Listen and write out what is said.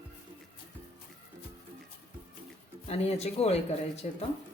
आणि याचे गोळे करायचे आता.